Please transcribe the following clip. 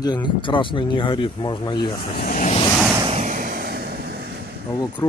День красный не горит, можно ехать. А вокруг.